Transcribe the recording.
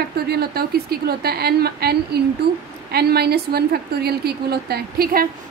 Factorial होता है वो किसके इक्वल होता है, n into n minus 1 factorial के इक्वल होता है, ठीक है।